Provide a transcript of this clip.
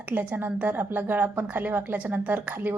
घातल्याच्या नंतर आपला गळा पण खाली वाकल्याच्या नंतर खाली.